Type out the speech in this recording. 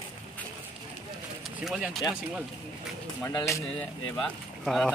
Singwal yang cuma singwal. Wonderland eba.